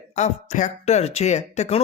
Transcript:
આ ફેક્ટર છે તે ઘણો.